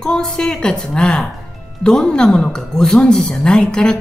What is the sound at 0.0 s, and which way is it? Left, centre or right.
A woman's voice, centre.